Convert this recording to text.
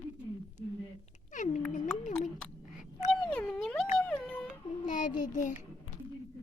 Dedi.